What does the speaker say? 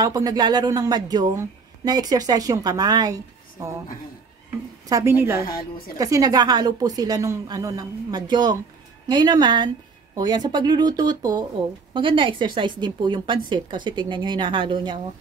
Pag naglalaro ng mahjong, na-exercise yung kamay. Oh. Sabi nila, kasi naghahalo po sila nung ano ng mahjong. Ngayon naman, oh, yan sa pagluluto po, oh, maganda exercise din po yung pansit kasi tignan niyo hinahalo niya, oh.